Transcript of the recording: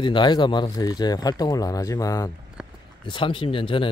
나이가 많아서 이제 활동을 안 하지만 30년 전에.